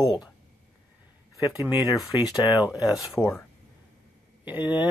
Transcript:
Gold. 50 meter freestyle S4.